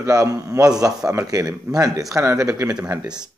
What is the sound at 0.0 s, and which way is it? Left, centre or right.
A man's voice, right.